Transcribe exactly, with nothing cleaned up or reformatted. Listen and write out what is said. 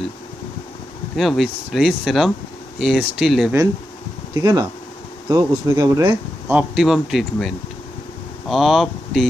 ठीक है, which raise serum A S T level, ठीक है ना। तो उसमें क्या बोल रहे हैं, ऑप्टिमम ट्रीटमेंट, ऑप्टी।